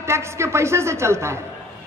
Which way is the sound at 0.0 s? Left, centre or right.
Right.